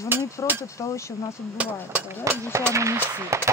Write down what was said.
Вони проти того, що в нас відбувається, але, звичайно, не всі.